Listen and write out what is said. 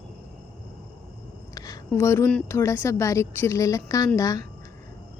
वरून थोडासा बारीक चिरलेला कांदा.